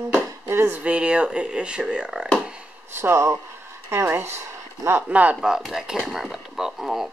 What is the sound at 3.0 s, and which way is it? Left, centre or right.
Speech, right.